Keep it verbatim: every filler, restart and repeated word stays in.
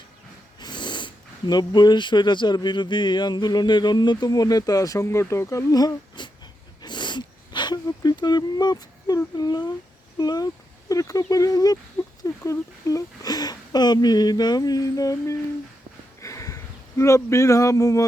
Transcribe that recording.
নব্বইয়ের স্বৈরাচার বিরোধী আন্দোলনের অন্যতম নেতা, সংগঠক। আল্লাহ, আপনি তার মাফ করুন আল্লাহ। আল্লাহ, তার কবরে আযাব মুক্ত করুন আল্লাহ। আমিন, আমিন, আমিন। রব্বির হামহুমা।